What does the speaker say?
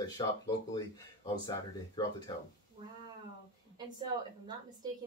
Shopped locally on Saturday throughout the town. Wow. And so, if I'm not mistaken,